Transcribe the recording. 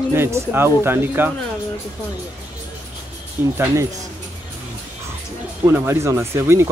Net au utaandika internet, unamaliza una save. Hii ni.